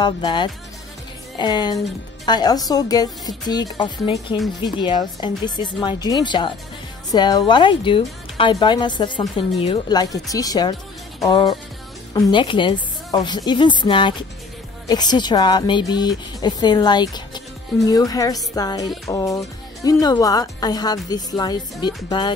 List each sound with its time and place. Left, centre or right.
0.0 s a woman's voice: centre